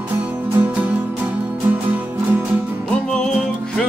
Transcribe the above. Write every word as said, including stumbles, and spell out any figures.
One more.